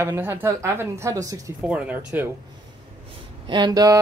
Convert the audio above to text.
I have a Nintendo 64 in there too. And